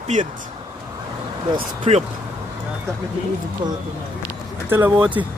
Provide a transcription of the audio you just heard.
Paint. Just spray up. Yeah, that make it move the color tonight. I tell about it.